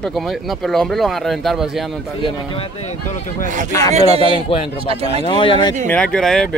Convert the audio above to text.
Como, no, pero los hombres lo van a reventar vaciando. Ya no. Todo lo que juega. Ah, pero hasta el encuentro, papá. No, ya no hay. Mira qué hora es.